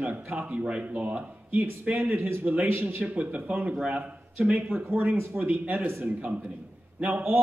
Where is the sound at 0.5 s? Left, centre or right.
Right.